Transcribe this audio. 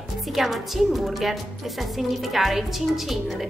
Si chiama Chin Burger e sta a significare il cin cin del